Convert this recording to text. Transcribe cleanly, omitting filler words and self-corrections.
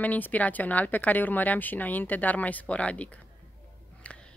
Inspiraționali pe care îi urmăream și înainte, dar mai sporadic.